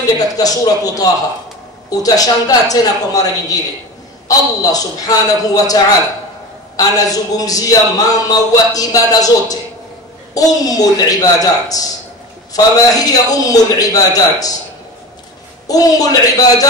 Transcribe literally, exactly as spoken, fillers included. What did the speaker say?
Katika Suratu Taha utashangaa tena kwa mara nyingine, Allah subhanahu wa ta'ala anazungumzia mama wa ibada zote, ummul ibadat. Fama hiya ummul ibadat? Ummul ibadat.